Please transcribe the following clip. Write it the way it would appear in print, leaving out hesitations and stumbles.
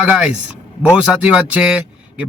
Guys, બહુ સાચી વાત છે કે.